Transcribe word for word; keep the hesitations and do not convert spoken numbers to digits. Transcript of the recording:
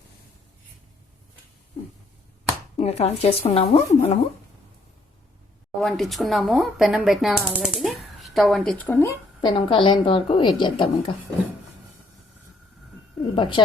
ఇంకా కాల్ చేసుకున్నాము మనము. స్టవ్ అంటించుకున్నాము. పెనం పెట్టినాను ఆల్రెడీ. స్టవ్ అంటించుకొని పెనం కాలేంత వరకు వెయిట్ చేద్దాం. ఇంకా భక్ష్య.